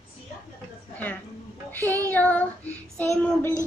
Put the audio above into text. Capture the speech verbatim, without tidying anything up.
Ha. Hello, saya mau beli.